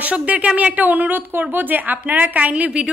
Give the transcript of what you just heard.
দর্শকদেরকে আমি একটা অনুরোধ করব যে আপনারা কাইন্ডলি ভিডিও